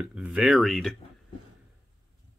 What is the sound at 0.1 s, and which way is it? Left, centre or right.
Speech, centre.